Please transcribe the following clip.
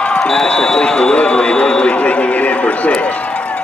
Pass complete to Rosalie. Rosalie taking it in for 6.